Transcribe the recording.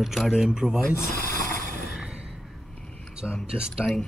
Try to improvise. So I'm just tying.